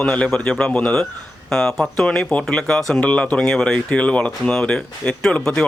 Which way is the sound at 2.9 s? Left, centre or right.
Left.